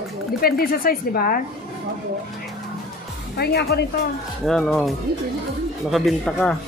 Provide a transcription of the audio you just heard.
Depende sa size, di ba? Pahinga ako nito. Yan, oh. Nakabinta ka.